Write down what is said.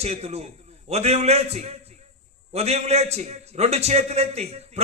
చేతులు ఉదయం లేచి రెండు చేతులు ఎత్తి.